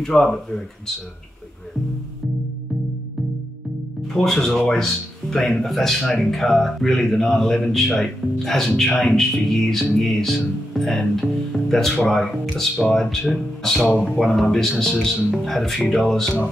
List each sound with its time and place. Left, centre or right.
0.0 s speech: centre
4.1 s speech: centre
13.8 s speech: centre
14.2 s speech: centre